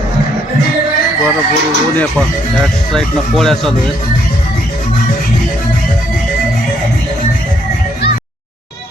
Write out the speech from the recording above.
बरोबर ऊन आहे पहा. या साईडनं पोळ्या चालू आहेत.